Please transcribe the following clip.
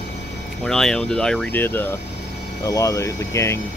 When I owned it, I redid a lot of the gang.